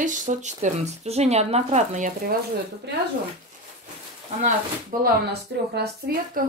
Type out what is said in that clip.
614. Уже неоднократно я привожу эту пряжу. Она была у нас в трех расцветках.